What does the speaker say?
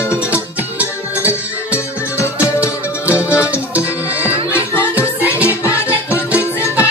Mai Codru să ne vadă.